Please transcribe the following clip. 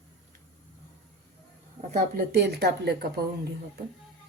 आता आपलं तेल तापलं का पाहून घेऊ आपण.